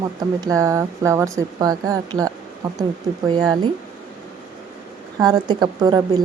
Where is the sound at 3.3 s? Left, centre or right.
Centre.